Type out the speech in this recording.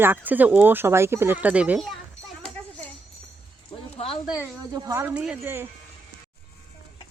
রাখছে যে ও সবাইকে প্লেটটা দেবে। ওই যে ফল দে, ওই যে ফল নিয়ে দে।